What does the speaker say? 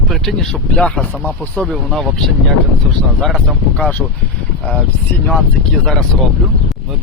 Причині, що бляха сама по собі, вона взагалі ніяка не зручна. Зараз я вам покажу всі нюанси, які я зараз роблю. Ми